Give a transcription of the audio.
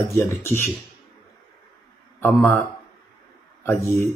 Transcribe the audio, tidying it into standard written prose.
Ajiandikishe ama.